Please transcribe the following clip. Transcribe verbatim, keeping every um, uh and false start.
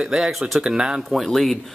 They actually took a nine-point lead.